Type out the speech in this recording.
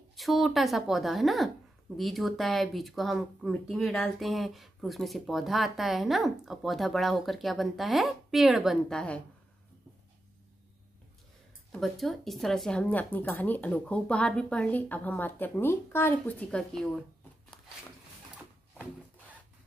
छोटा सा पौधा, है ना। बीज होता है, बीज को हम मिट्टी में डालते हैं, फिर उसमें से पौधा आता है ना, और पौधा बड़ा होकर क्या बनता है? पेड़ बनता है। तो बच्चों, इस तरह से हमने अपनी कहानी अनोखा उपहार भी पढ़ ली। अब हम आते हैं अपनी कार्य पुस्तिका की ओर।